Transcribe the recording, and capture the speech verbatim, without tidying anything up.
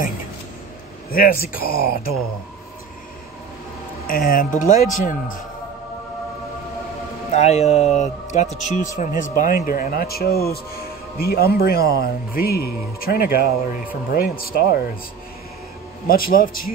There's the card. And the legend. I uh, got to choose from his binder, and I chose the Umbreon V Trainer Gallery from Brilliant Stars. Much love to you.